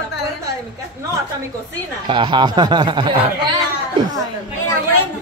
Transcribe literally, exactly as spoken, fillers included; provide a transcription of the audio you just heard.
La puerta de mi casa. No, hasta mi cocina. Era bueno.